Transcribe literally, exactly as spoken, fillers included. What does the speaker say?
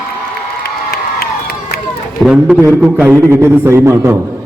രണ്ടു പേർക്കും കയ്യിൽ കിട്ടിയത് സെയിം ആട്ടോ.